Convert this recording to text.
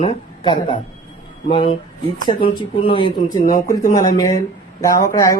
करतात. मग इच्छा तुमची पूर्ण होईल, तुमची नोकरी तुम्हाला मिळेल. गावाकडे आई.